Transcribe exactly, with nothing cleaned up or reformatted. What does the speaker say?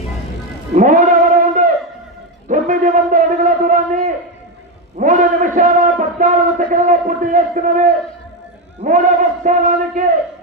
మూడవ రౌండ్ తొమ్మిది వందల అడుగుల దూరాన్ని మూడు నిమిషాల పద్నాలుగు సెకండ్ల పూర్తి చేసుకున్నవి. మూడవ స్థానానికి.